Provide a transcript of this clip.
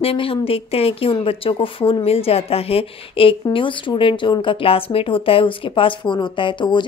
में हम देखते हैं कि उन बच्चों को फ़ोन मिल जाता है। एक न्यू स्टूडेंट जो उनका क्लासमेट होता है उसके पास फ़ोन होता है, तो वो।